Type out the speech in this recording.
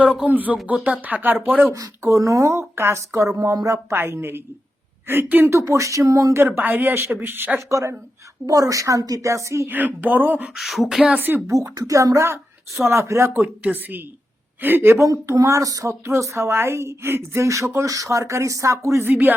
রকম যোগ্যতা থাকার পরেও কোনো কাজকর্ম আমরা পাই নেই। কিন্তু পশ্চিমবঙ্গের বাইরে এসে বিশ্বাস করেন, বড় শান্তিতে আছি, বড় সুখে আছি, বুক ঠুকে আমরা চলাফেরা করতেছি। এবং তোমার ছত্র ছাওয়াই যেই সকল সরকারি চাকুরিজীবী।